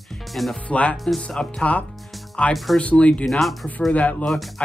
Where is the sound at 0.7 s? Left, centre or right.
Left.